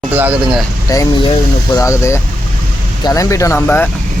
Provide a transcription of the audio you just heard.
30 ஆகுதுங்க. டைம் 7:30 ஆகுது. கிளம்பிட்டோம் நம்ம.